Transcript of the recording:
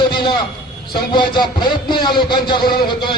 पद्धतीनं संपवायचा प्रयत्न या लोकांच्याकडून होतोय.